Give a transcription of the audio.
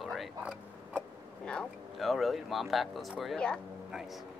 Right? No. Oh, really? Did Mom pack those for you? Yeah. Nice.